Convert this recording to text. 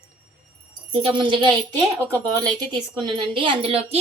ఇంకా ముందుగా అయితే ఒక బౌల్ అయితే తీసుకున్నానండి. అందులోకి